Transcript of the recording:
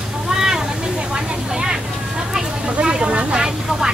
เพราะว่ามันไม่ใช่วันอย่างเงี้ยแล้วใคร มันก็อยู่ตรงนั้นแหละ มีประวัติ